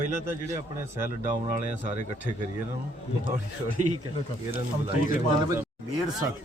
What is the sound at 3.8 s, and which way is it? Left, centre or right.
Speech, right.